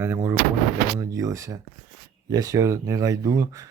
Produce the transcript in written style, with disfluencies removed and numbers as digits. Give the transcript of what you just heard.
Я не можу поняти, де воно ділося. Я ще не знайду.